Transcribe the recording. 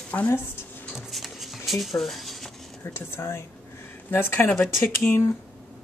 Funnest paper or design. And that's kind of a ticking.